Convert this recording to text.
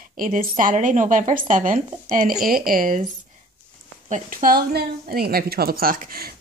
It is Saturday, November 7th, and it is, what, 12 now? I think it might be 12 o'clock.